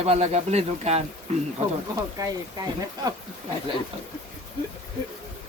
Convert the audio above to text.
วันแล้วครับไปเล่นสงกรานต์ ขอโทษ ผมก็ใกล้ใกล้แล้ว ไปเลยครับ